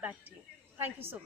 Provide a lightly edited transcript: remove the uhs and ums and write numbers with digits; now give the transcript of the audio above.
Back to you. Thank you so much.